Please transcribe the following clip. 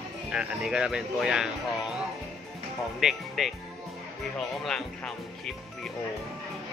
อ่ะอันนี้ก็จะเป็นตัวอย่างของเด็กๆที่เขากำลังทำคลิปวีโอ